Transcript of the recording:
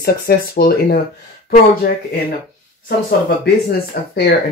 Successful in a project, in some sort of a business affair.